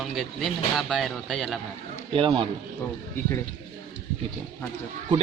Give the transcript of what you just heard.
घेतली आणि हा बाहेर होता, याला मारला. याला मारलं? हो, इकडे. इथे. अच्छा. कुठे?